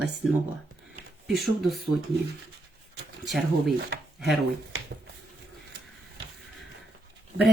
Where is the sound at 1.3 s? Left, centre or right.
Centre.